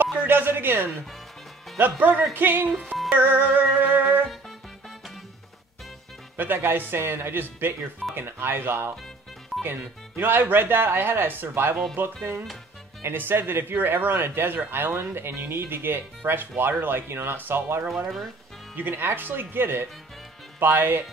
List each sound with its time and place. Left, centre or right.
0.3 s a sound: right
1.8 s music: right
2.3 s speech: right
3.1 s music: right
6.3 s speech: right
13.0 s speech: right